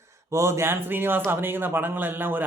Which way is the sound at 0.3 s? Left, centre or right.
Right.